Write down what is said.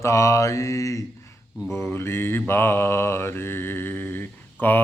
তাই বলিবারে।